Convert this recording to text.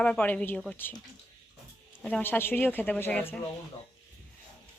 আবার পরে ভিডিও করছি। আমার শাশুড়িও খেতে বসে গেছে।